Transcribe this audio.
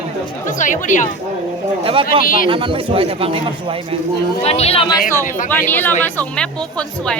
ผู้สวยอยู่ผู้เดียว แต่ว่ากล้องฝั่งนั้นมันไม่สวยแต่ฝั่งนี้มันสวยไหม วันนี้เรามาส่งแม่ปุ๊กคนสวย